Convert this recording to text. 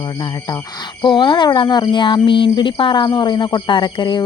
കേട്ടോ. പോകുന്നത് എവിടെയാണെന്ന് പറഞ്ഞാൽ മീൻപിടിപ്പാറ എന്ന് പറയുന്ന കൊട്ടാരക്കര.